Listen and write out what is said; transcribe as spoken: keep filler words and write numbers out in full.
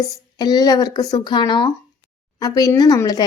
എല്ലാവർക്കും സുഖമാണോ? അപ്പോൾ ഇന്ന് നമ്മൾ.